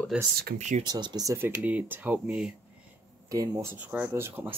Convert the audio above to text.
This computer specifically to help me gain more subscribers. I've got my